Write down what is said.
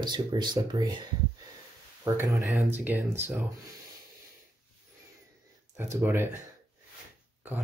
Super slippery. Working on hands again, so that's about it. Got